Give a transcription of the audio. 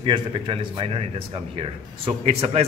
Pierce the pectoralis minor and it has come here. So it supplies.